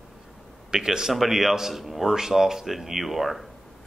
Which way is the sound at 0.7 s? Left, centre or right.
Centre.